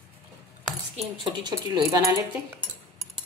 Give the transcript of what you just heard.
इसकी हम छोटी छोटी लोई बना लेते हैं।